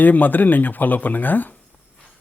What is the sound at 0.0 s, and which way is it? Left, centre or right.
Speech, left.